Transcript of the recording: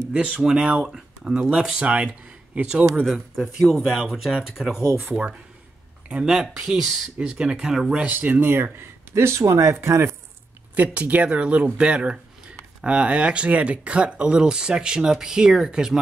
This one out on the left side, it's over the fuel valve, which I have to cut a hole for. And that piece is going to kind of rest in there. This one I've kind of fit together a little better. I actually had to cut a little section up here because